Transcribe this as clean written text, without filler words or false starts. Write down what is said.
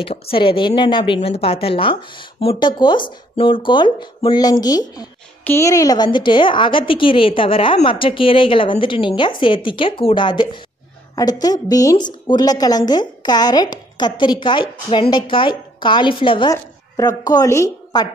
சரி, அது என்னென்ன அப்படின்னு வந்து பார்த்தலாம். முட்டைக்கோஸ், நூல்கோல், முள்ளங்கி. கீரையில் வந்துட்டு அகத்திக்கீரையை தவிர மற்ற கீரைகளை வந்துட்டு நீங்கள் சேர்த்திக்க கூடாது. அடுத்து பீன்ஸ், உருளைக்கிழங்கு, கேரட், கத்திரிக்காய், வெண்டைக்காய், காலிஃப்ளவர், ப்ரக்கோலி,